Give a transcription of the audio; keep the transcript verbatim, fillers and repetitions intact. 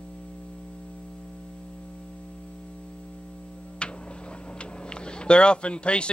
They're off and pacing.